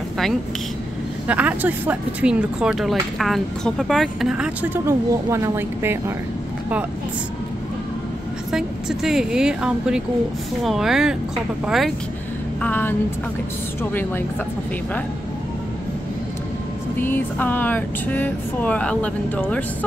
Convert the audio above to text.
I think. Now, I actually flip between Rekorderlig and Kopparberg, and I actually don't know what one I like better, but I think today I'm going to go for Kopparberg, and I'll get strawberry legs, that's my favourite. So these are 2 for $11.